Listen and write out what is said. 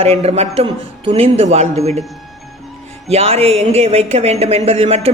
என்று மட்டும் துணிந்து வாழ்ந்துவிடு. யாரை எங்கே வைக்க வேண்டும் என்பதில் மட்டும்.